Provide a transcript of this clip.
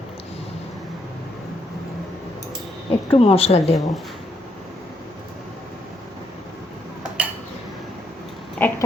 একটু মশলা দেব। একটা।